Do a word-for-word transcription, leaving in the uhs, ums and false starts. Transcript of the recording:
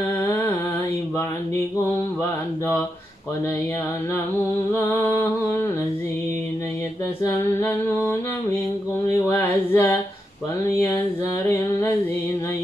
بعضكم بعضا. قد يعلم الله الذين يتسللون منكم لواذا فليحذر الذين.